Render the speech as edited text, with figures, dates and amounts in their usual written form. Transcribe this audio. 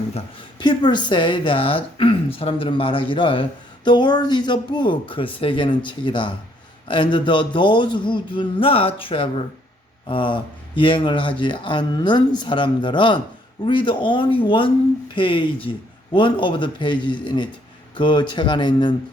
People say that 사람들은 말하기를 the world is a book, 세계는 책이다. And those who do not travel, 여행을 하지 않는 사람들은 read only one page, one of the pages in it. 그 책 안에 있는.